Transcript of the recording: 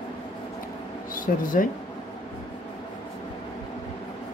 સર્જાય.